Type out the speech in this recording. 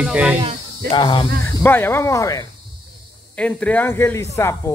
Ajá. Vaya, vamos a ver. Entre Ángel y Sapo.